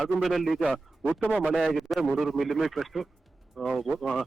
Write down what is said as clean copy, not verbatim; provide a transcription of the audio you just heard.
ಆಗುಂಬೆನಲ್ಲಿ ಈಗ ಉತ್ತಮ ಮಳೆಯಾಗಿದೆ, 300 ಮಿಲಿಮೀಟರ್ ಅಷ್ಟು.